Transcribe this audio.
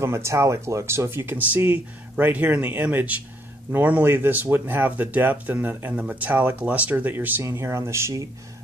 A metallic look. So if you can see right here in the image, normally this wouldn't have the depth and the metallic luster that you're seeing here on the sheet.